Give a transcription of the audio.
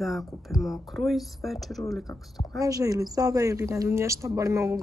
Da kupimo kruiz večeru ili kako se to kaže, ili zove, ili ne znam ništa, boli me ovo.